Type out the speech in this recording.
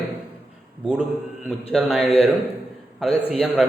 బూడి ముత్యాల నాయుడు గారు, అలాగే సీఎం.